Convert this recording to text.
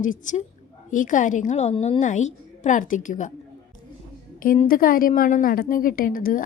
ഈ കാര്യങ്ങൾ ഒന്നൊന്നായി പ്രാർത്ഥിക്കുക. എന്ത് കാര്യമാണോ നടന്നു കിട്ടേണ്ടത്